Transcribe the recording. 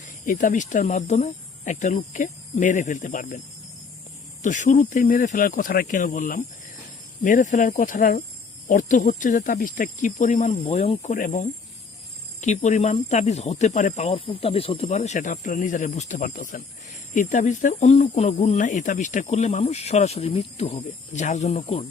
এই তাবিজটার মাধ্যমে একটা লোককে মেরে ফেলতে পারবেন। তো শুরুতেই মেরে ফেলার কথাটা কেন বললাম? মেরে ফেলার কথাটার অর্থ হচ্ছে যে তাবিজটা কি পরিমাণ ভয়ঙ্কর এবং কি পরিমাণ তাবিজ হতে পারে, পাওয়ারফুল তাবিজ হতে পারে, সেটা আপনারা নিজেরাই বুঝতে পারতেছেন। এই তাবিজটার অন্য কোনো গুণ নাই। এই তাবিজটা করলে মানুষ সরাসরি মৃত্যু হবে, যার জন্য করবে।